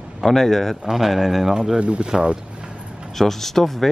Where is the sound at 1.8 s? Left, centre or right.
Right.